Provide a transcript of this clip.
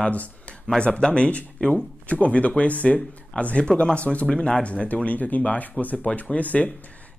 Mais rapidamente, eu te convido a conhecer as reprogramações subliminares, né? Tem um link aqui embaixo que você pode conhecer.